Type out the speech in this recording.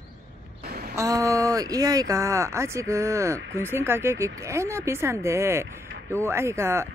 이 아이가 아직은 군생 가격이 꽤나 비싼데 요 아이가